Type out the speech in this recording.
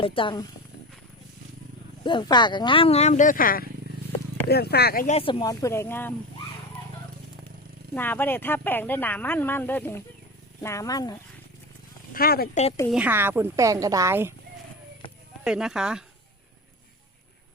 จัง เรื่องฝากก็งามงามเด้อค่ะ เรื่องฝากก็ยายสมอนผู้ใดงาม หนาบ่ได้ท่าแป้งเด้อหนามันมันเด้อนี่ หนามันน่ะ ท่าตั้งแต่ตี 5 ผุนแป้งก็ได้ เลยนะคะ